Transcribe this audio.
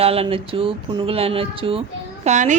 అనొచ్చు, పునుగులు అనొచ్చు, కానీ.